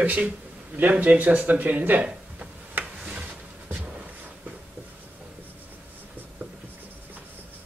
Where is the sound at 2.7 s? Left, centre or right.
Right.